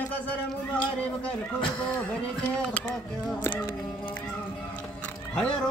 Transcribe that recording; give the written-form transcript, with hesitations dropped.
كسر مغرب كالكل بركات.